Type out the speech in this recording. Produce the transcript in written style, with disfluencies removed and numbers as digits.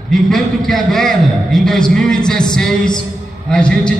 Enquanto que agora, em 2016, a gente